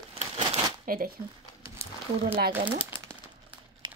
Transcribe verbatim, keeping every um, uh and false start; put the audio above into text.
এই দেখেন পুরো লাগানো।